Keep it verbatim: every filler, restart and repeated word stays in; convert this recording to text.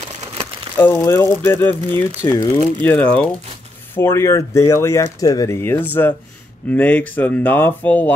A little bit of Mewtwo, you know, for your daily activities, uh, makes an awful lot.